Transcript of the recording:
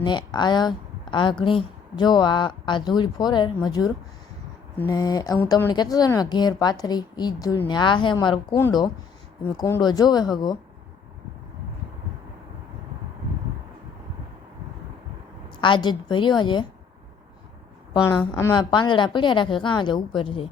ને આ ઘણી જો આ ધૂળ ફોરે મજૂર. ને હું તમને કહેતો હતો ને ઘેર પાથરી એ જ ધૂળ. ને આ હે અમારો કુંડો, તમે કુંડો જોવે હગો. આજ જ ભર્યો છે, પણ આમાં પાંદડા પડ્યા રાખે કાં છે ઉપરથી.